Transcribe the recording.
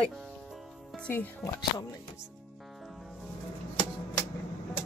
See, watch, I'm gonna use it.